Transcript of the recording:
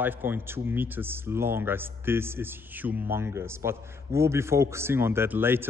5.2 meters long, guys. This is humongous, but we'll be focusing on that later.